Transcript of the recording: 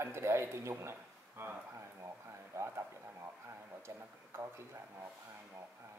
Anh cứ để tôi nhúng nè. 1 2 1 2 đó, tập vậy là 1 2 1 cho nó có khí lại, 1 2 1 2.